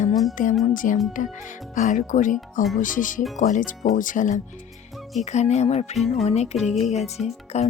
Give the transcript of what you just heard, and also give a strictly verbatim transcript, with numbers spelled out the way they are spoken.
যেমন তেমন জ্যামটা পার করে অবশেষে কলেজ পৌঁছালাম। এখানে আমার ফ্রেন্ড অনেক রেগে গেছে, কারণ।